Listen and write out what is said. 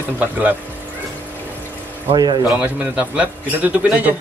Tempat gelap. Oh iya. Kalau nggak simpan tempat gelap, kita tutupin aja.